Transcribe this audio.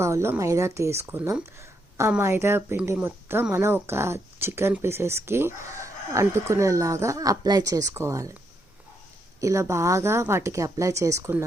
బౌల్లో మైదా తీసుకున్నాం. ఆ మైదా పిండి మొత్తం మనం ఒక చికెన్ పీసెస్కి అంటుకునేలాగా అప్లై చేసుకోవాలి. ఇలా బాగా వాటికి అప్లై చేసుకున్నాక.